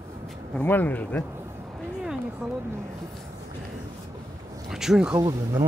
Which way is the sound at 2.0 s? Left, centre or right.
Centre.